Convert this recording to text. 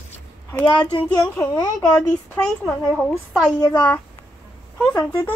係啊，轉子引擎呢個 displacement 係好細嘅咋，通常最多。